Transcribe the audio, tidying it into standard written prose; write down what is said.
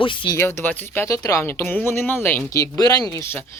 Посіяв 25 травня, тому вони маленькі, якби раніше.